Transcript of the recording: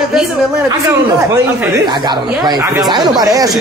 Invest in Atlanta. I got on the plane for this. I got on the plane for this. I ain't nobody asked you.